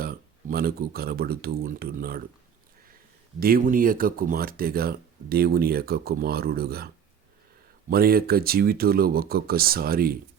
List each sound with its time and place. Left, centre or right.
0.0 s speech: right
3.4 s speech: right